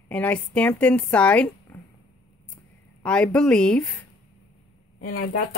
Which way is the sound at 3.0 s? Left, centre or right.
Centre.